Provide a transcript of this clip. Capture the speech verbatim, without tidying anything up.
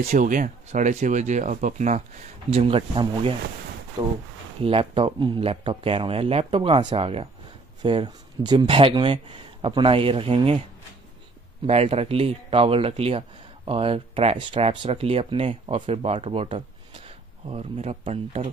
छः हो गए, साढ़े छः बजे अब अपना जिम का टाइम हो गया। तो लैपटॉप लैपटॉप कह रहा हूँ यार, लैपटॉप कहाँ से आ गया। फिर जिम बैग में अपना ये रखेंगे, बेल्ट रख ली, टॉवल रख लिया और स्ट्रैप्स रख लिए अपने, और फिर वाटर बॉटल। और मेरा पंटर।